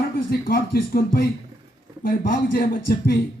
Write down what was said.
Aarogyasri card తీసుకొని పోయి మరి బాగు చేయమని చెప్పి.